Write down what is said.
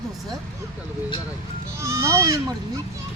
Sir, ನಾವು ಏನು ಮಾಡಿದ್ವಿ?